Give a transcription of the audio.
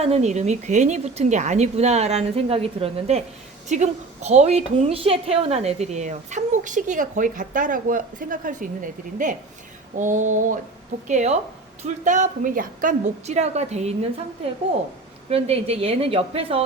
이름이 괜히 붙은 게 아니구나라는 생각이 들었는데 지금 거의 동시에 태어난 애들이에요. 삽목 시기가 거의 같다라고 생각할 수 있는 애들인데 볼게요. 둘 다 보면 약간 목질화가 돼 있는 상태고, 그런데 이제 얘는 옆에서